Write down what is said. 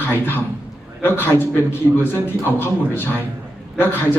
ใครทำแล้วใครจะเป็น key person ที่เอาข้อมูลไปใช้ แล้วใครจะ